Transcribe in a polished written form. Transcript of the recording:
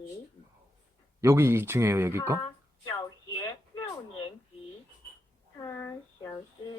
여기 중요해요, 여기 거. 小学六年级。他小学。